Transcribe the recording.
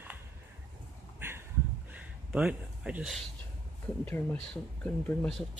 But I just couldn't bring myself.